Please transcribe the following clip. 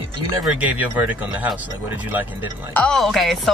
You never gave your verdict on the house. Like, what did you like and didn't like? Oh, okay. So